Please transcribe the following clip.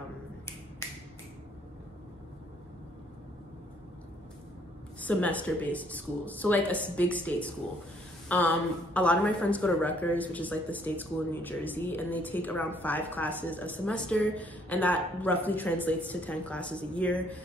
Semester-based schools. So like a big state school. A lot of my friends go to Rutgers, which is like the state school in New Jersey, and they take around 5 classes a semester, and that roughly translates to 10 classes a year.